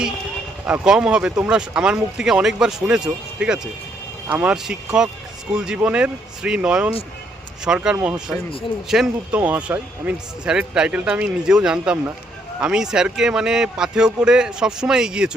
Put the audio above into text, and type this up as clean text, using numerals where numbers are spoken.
কম হবে। তোমরা আমার মুখ থেকে অনেকবার শুনেছো, ঠিক আছে? আমার শিক্ষক স্কুল জীবনের শ্রী নয়ন সরকার মহাশয়, সেনগুপ্ত মহাশয়। আমি স্যারের টাইটেলটা আমি নিজেও জানতাম না। আমি স্যারকে মানে পাথেয় করে সবসময় এগিয়ে।